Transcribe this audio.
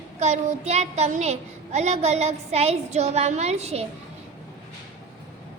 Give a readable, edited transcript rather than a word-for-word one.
કરવું, ત્યાં તમને અલગ અલગ સાઇઝ જોવા મળશે.